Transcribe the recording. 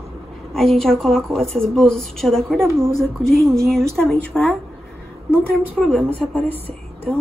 Aí, gente, eu coloco essas blusas, sutiã da cor da blusa, de rendinha, justamente pra não termos problemas se aparecer. Então,